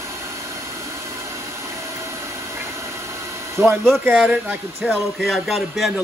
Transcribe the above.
So I look at it and I can tell, okay, I've got to bend a